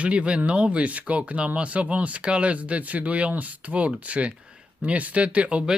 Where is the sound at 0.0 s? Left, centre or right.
Right.